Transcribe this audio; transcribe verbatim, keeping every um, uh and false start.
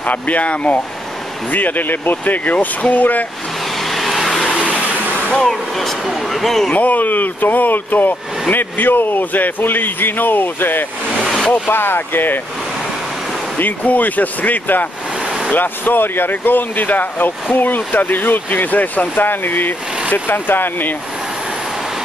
Abbiamo via delle Botteghe Oscure, molto oscure, molto, molto, molto nebbiose, fuliginose, opache, in cui c'è scritta la storia recondita, occulta degli ultimi sessanta anni, di settanta anni.